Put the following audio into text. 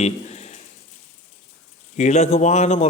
இலகுவான.